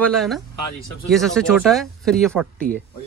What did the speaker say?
वाला है ना? हाँ जी, ये सबसे छोटा है, फिर ये 40 है।